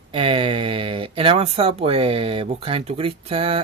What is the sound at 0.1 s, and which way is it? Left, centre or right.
Speech, right.